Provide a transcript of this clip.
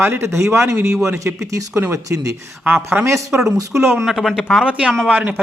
పాలిట దైవానివి నీవు అని చెప్పి తీసుకుని వచ్చింది. ఆ పరమేశ్వరుడు ముసుగులో ఉన్నటువంటి పార్వతీ అమ్మవారిని.